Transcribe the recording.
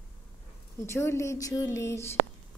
ଝୁଲି ଝୁଲି।